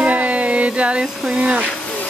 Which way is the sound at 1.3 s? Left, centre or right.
Right.